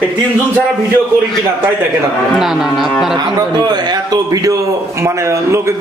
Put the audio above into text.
এই তিনজন ছাড়া ভিডিও করি কিনা তাই দেখেন আপনি। না না না, আপনারা আমরা তো এত ভিডিও মানে লোকে।